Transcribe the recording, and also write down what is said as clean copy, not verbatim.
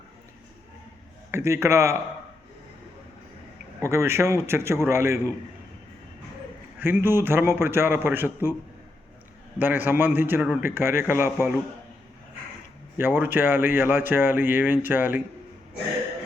అయితే ఇక్కడ ఒక విషయం చర్చకు రాలేదు. హిందూ ధర్మ ప్రచార పరిషత్తు, దానికి సంబంధించినటువంటి కార్యకలాపాలు ఎవరు చేయాలి, ఎలా చేయాలి, ఏమేం చేయాలి.